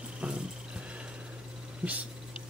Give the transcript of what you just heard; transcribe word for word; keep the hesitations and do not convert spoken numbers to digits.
Um, just